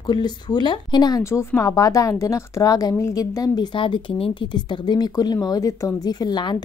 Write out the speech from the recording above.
بكل سهولة. هنا هنشوف مع بعض عندنا اختراع جميل جدا بيساعدك ان انتي تستخدمي كل مواد التنظيف اللي عندك.